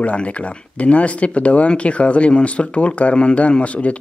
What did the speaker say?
وړاندې کړه. د ناستې په دوام کې ښاغلي منصور ټول کارمندان مسؤلیت.